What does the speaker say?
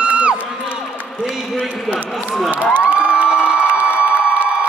저희는 데이브레이크입니다. 반갑습니다.